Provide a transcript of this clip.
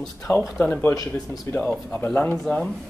Taucht dann im Bolschewismus wieder auf, aber langsam.